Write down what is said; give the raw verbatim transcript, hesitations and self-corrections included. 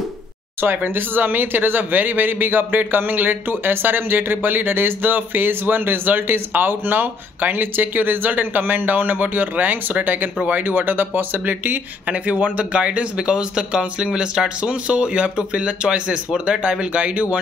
So hi friend, this is Amit. Here is a very very big update coming related to S R M J E E E. That is the phase one result is out now. Kindly check your result and comment down about your rank so that I can provide you what are the possibility. And if you want the guidance, because the counseling will start soon, so you have to fill the choices. For that I will guide you one.